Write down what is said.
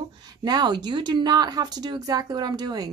Now, you do not have to do exactly what I'm doing.